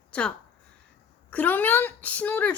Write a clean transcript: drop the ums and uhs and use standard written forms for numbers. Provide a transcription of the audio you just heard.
자, 그러면 신호를